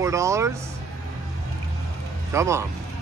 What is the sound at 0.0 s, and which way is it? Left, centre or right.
Speech, centre.